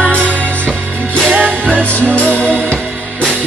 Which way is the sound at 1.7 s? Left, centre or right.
Left.